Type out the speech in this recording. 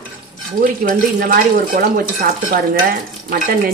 பூரிக்கு வந்து இந்த மாதிரி ஒரு குழம்பு வச்சு சாப்பிட்டு பாருங்க. மட்டன்.